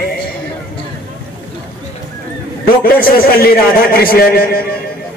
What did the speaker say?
Doctor Sarvepalli Radhakrishnan.